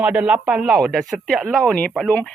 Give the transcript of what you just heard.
Ada 8 lau dan setiap lau ni Pak Long.